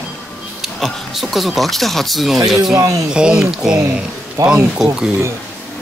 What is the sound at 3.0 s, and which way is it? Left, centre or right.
Speech, centre.